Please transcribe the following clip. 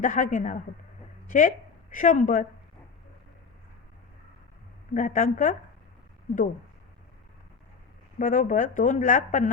10 घेणार आहोत, छेद 100 घातांक 2 बरोबर 2,50.